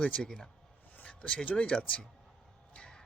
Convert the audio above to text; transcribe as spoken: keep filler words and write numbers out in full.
হয়েছে কিনা, তো সেই জন্যই যাচ্ছি।